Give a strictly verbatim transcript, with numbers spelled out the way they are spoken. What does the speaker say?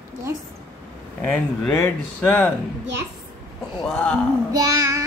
Yes. And red sun. Yes. Wow.